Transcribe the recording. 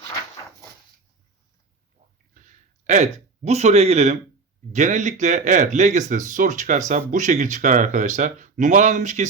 Evet, bu soruya gelelim. Genellikle eğer LGS'de soru çıkarsa bu şekil çıkar arkadaşlar. Numaralanmış.